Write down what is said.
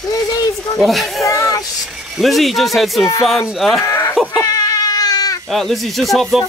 Lizzie's gonna get crushed. Lizzie just had some fun. Lizzie's just hopped off.